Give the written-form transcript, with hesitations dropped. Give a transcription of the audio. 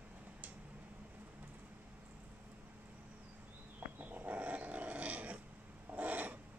(no speech)